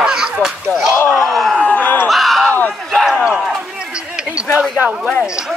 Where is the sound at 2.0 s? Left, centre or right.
Centre.